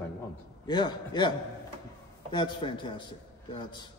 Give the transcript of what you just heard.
I want. Yeah. That's fantastic. That's.